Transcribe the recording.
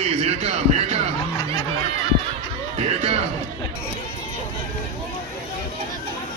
Here it comes, here it comes. Here it comes.